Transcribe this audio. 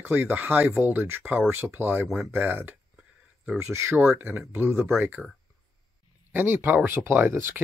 The high voltage power supply went bad. There was a short and it blew the breaker. Any power supply that's